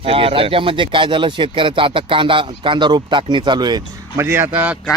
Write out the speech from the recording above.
राज्यामध्ये काय झालं, शेतकऱ्याचा आता कांदा रोप टाकणी चालू आहे. म्हणजे आता.